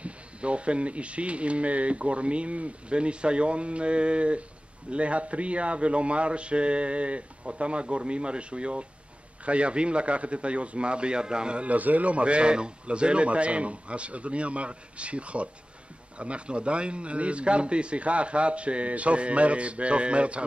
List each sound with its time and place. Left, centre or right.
0.0 s speech: right
11.6 s speech: right